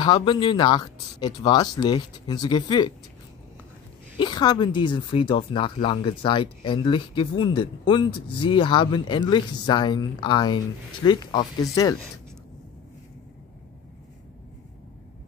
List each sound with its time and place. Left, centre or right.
0.0 s speech: left
4.2 s speech: centre